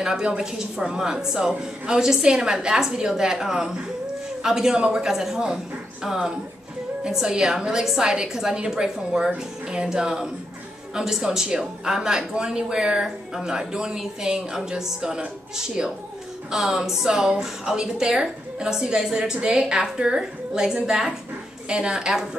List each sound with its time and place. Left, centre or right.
0.0 s a man's voice: centre